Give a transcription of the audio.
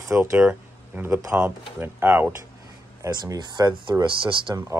Filter into the pump and then out. And it's going to be fed through a system